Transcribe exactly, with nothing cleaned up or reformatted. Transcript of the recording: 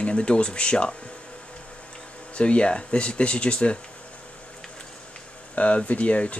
And the doors have shut. So yeah, this is this is just a, a video to